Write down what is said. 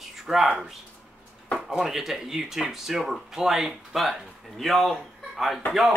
Subscribers. I want to get that YouTube silver play button, and y'all.